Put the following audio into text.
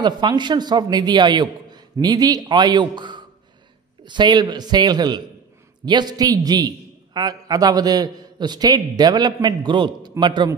The functions of NITI Aayog. NITI Aayog செயல்கள் SDG, அதாவது state development growth மற்றும்.